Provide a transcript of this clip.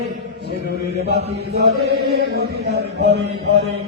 সে নূরের বাতি জ্বলে মদিনার ঘরে ঘরে।